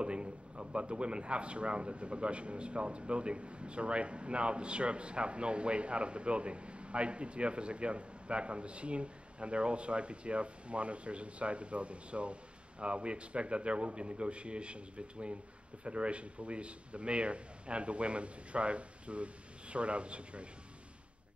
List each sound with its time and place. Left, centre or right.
0.0 s speech: right